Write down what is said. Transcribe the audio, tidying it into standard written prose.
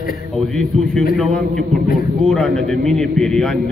او زه څو شعرونه وایم چې په ټوټکو رانه د مینې پیریان.